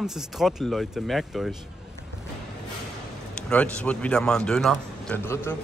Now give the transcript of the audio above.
Ist Trottel, Leute, merkt euch. Leute, es wird wieder mal ein Döner, der dritte.